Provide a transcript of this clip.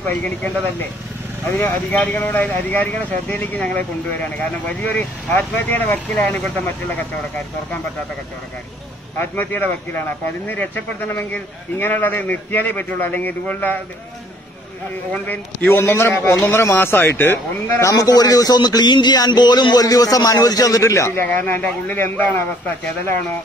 പരിഗണിക്കേണ്ടതല്ലേ? അതിന് അധികാരികളുടെ ശ്രദ്ധയിലേക്ക് ഞങ്ങളെ കൊണ്ടുവരികയാണ്. കാരണം വലിയൊരു ആത്മഹത്യയുടെ വക്കിലാണ് ഇവിടുത്തെ മറ്റുള്ള കച്ചവടക്കാർ, തുറക്കാൻ പറ്റാത്ത കച്ചവടക്കാർ ആത്മഹത്യയുടെ വക്കിലാണ്. അപ്പൊ അതിന് രക്ഷപ്പെടുത്തണമെങ്കിൽ ഇങ്ങനെയുള്ളത് നിർത്തിയാലേ പറ്റുള്ളൂ. അല്ലെങ്കിൽ ഇതുപോലുള്ള ഓൺലൈൻ ഈ ഒന്നൊന്നര മാസമായിട്ട് നമുക്ക് ഒരു ദിവസം ഒന്ന് ക്ലീൻ ചെയ്യാൻ പോലും ഒരു ദിവസം അനുവദിച്ചു തന്നിട്ടില്ല. കാരണം അതിന്റെ ഉള്ളിൽ എന്താണ് അവസ്ഥ, ചെതലാണോ?